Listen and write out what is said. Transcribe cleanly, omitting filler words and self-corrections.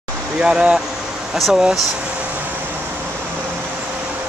We got a SLS.